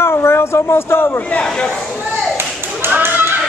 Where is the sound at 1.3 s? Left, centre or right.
Left.